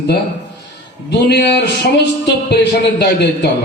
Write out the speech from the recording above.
দুনিয়ার সমস্ত পেরেশানের দায় দায়িত্ব আল্লাহ।